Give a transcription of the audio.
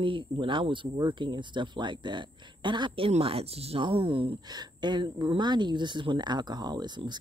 When I was working and stuff like that, and I'm in my zone, and reminding you, this is when the alcoholism was